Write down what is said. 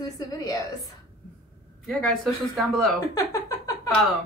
Exclusive videos. Yeah, guys, socials down below. Follow.